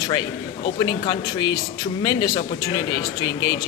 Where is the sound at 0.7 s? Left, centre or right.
Centre.